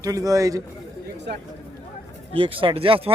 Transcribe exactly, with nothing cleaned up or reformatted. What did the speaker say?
ठेवली दादा याची? एक साठ. जास्त.